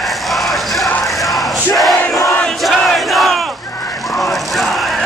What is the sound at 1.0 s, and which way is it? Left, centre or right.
Crowd, centre.